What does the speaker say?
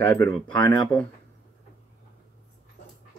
Tad bit of a pineapple.